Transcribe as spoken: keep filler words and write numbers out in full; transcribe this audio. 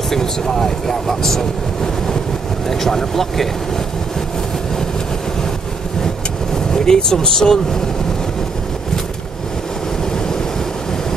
Nothing will survive without that sun. They're trying to block it. We need some sun.